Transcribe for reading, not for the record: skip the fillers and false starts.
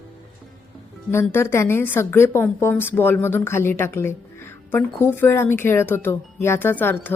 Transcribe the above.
नंतर त्याने सगळे पॉम्पॉम्स बॉलमधून खाली टाकले. पण खूप वेळ आम्ही खेळत होतो, याचाच अर्थ.